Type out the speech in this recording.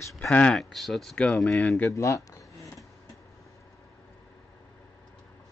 Packs. Let's go, man. Good luck.